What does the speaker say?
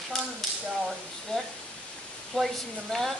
Turning the scouring stick, placing the mat.